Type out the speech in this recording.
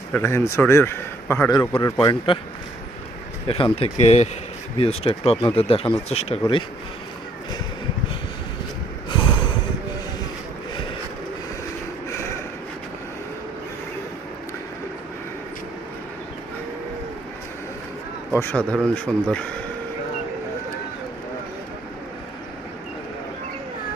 এটা হিমছড়ির পাহাড়ের উপরের পয়েন্টটা। এখান থেকে ভিউজটা একটু আপনাদের দেখানোর চেষ্টা করি। অসাধারণ সুন্দর।